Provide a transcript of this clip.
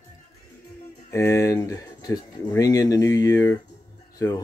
And to ring in the new year. So.